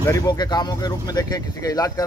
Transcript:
गरीबों के कामों के रूप में देखें, किसी का इलाज।